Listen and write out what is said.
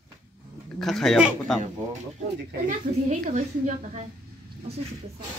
Kha khaya bo kutam.